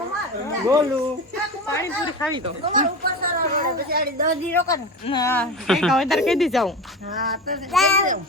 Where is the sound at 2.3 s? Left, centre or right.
Centre.